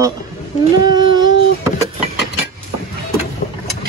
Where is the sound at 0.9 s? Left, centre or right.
Centre.